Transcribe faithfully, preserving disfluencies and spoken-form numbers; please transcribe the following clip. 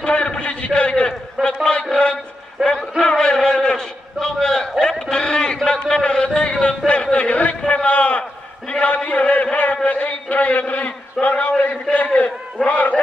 Tweede positie kijken met Mike Rent van de Rijrijders. Dan eh, op drie met nummer negenendertig Rick van A. Die gaat hier gewoon de één, twee en drie. Dan gaan we even kijken waar.